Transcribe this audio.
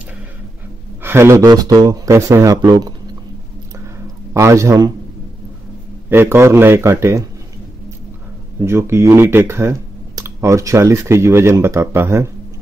Hello दोस्तों, कैसे हैं आप लोग। आज हम एक और नए कांटे जो कि यूनिटेक है और 40 kg वजन बताता है।